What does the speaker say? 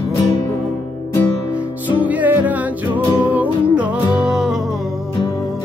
Si hubiera yo uno.